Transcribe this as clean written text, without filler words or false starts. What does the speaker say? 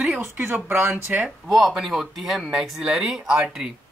उसकी जो ब्रांच है वो अपनी होती है मैक्सिलरी आर्टरी।